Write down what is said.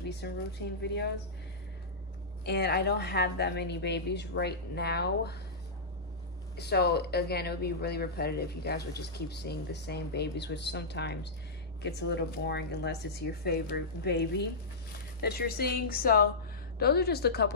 Be some routine videos, and I don't have that many babies right now, so again, it would be really repetitive. You guys would just keep seeing the same babies, which sometimes gets a little boring unless it's your favorite baby that you're seeing. So those are just a couple.